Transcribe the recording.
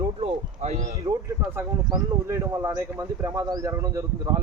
ఈ రోడ్లు సగం పనులు వదిలేయడం వల్ల అనేక మంది ప్రమాదాలు జరగడం జరుగుతుంది. రాళ్ళు.